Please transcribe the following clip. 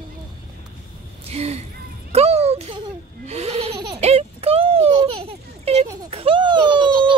Cold! It's cold! It's cold!